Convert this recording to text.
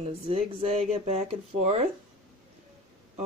I'm going to zigzag it back and forth.